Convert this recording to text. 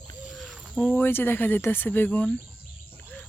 ওই যে দেখা যাইতেছে বেগুন।